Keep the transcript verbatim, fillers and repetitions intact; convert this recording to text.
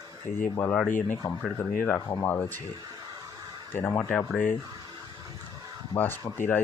કે જે પલાળી અને કમ્પ્લીટ કરીને રાખવામાં આવે છે. તેના માટે આપણે બાસમતી રાઈસ.